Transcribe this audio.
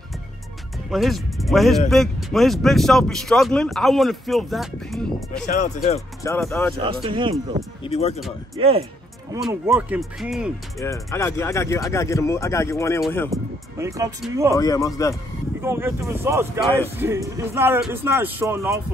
When his big self be struggling, I want to feel that pain. Man, shout out to him. Shout out to Andre. Shout out to him, bro. He be working hard. Yeah, I want to work in pain. Yeah, I gotta get one in with him. When he comes to New York. Oh yeah, most definitely. You gonna get the results, guys. Yeah. It's not showing off.